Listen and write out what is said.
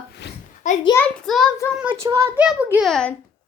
Hadi gel, Trabzon maçı vardı ya bugün.